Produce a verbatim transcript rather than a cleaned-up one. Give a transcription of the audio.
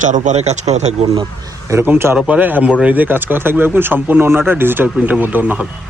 চারোপারে কাজ করা থাকবে ওড়নার, এরকম চারোপারে এমব্রয়ডারি দিয়ে কাজ করা থাকবে এবং সম্পূর্ণ ওড়নাটা ডিজিটাল প্রিন্টের মধ্যে ওড়না হবে।